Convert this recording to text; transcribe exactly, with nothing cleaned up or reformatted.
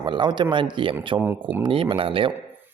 ว่าเราจะมาเยี่ยมชมขุมนี้มานานแล้ว